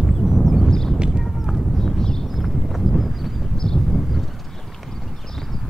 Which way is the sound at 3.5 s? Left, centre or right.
Left.